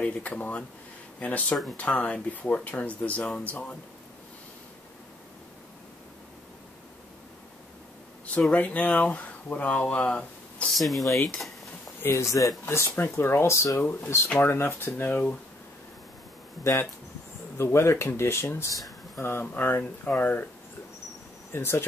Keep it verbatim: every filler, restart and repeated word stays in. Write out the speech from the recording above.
To come on, and a certain time before it turns the zones on. So right now, what I'll uh, simulate is that this sprinkler also is smart enough to know that the weather conditions um, are in, are in such